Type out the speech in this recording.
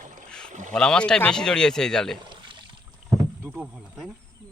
ভোলা মাছটাই বেশি জড়িয়েছে এই জালে। দুটো ভোলা, তাই না?